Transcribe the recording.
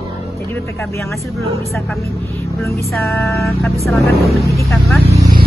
Jadi BPKB yang asli belum bisa kami serahkan ke penyidik karena